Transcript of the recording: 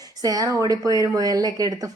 സേറ ഓടിപ്പോയി ഒരു മുയലിനൊക്കെ എടുത്ത്.